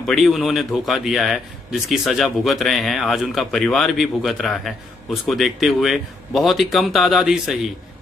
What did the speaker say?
बड़ी उन्होंने धोखा दिया है, जिसकी सजा भुगत रहे हैं, आज उनका परिवार भी भुगत रहा है। उसको देखते हुए बहुत ही कम तादाद ही सही,